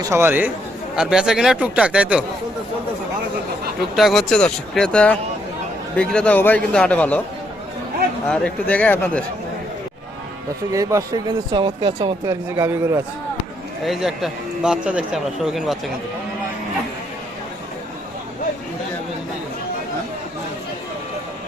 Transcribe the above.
সবারই। আর বেচা কিনা টুকটাক, তাই তো? টুকটাক হচ্ছে দর্শক, ক্রেতা বিক্রেতা উভয় কিন্তু হাটে ভালো। আর একটু দেখাই আপনাদের দর্শক, এই পাশে কিন্তু চমৎকার চমৎকার কিছু গাভী গরু আছে। এই যে একটা বাচ্চা দেখছি আমরা, শৌখিন বাচ্চা কিন্তু।